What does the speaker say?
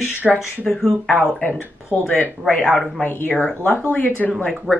Stretched the hoop out and pulled it right out of my ear. Luckily it didn't like rip